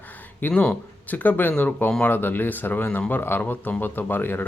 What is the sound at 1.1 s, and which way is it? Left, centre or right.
Speech, left.